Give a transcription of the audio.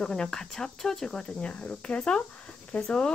그냥 같이 합쳐지거든요. 이렇게 해서 계속.